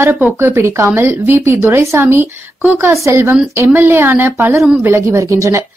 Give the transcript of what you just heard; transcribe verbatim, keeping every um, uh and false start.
போக்கு பிடிக்காமல் V P Duraisamy, கு க செல்வம், எம்எல்ஏ ஆன பலரும் விலகி வருகின்றனர்.